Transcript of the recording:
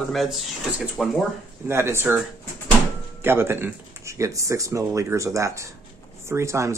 Meds, she just gets one more, and that is her gabapentin. She gets 6 milliliters of that 3 times.